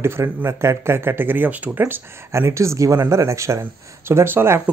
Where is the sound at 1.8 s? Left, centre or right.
Right.